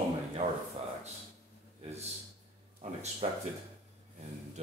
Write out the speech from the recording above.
Many artifacts is unexpected, and.